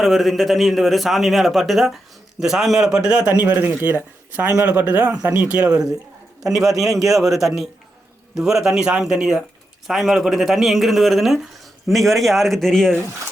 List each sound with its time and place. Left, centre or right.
0.0 s a man's voice: centre
3.3 s speech: right
6.5 s a man's voice: centre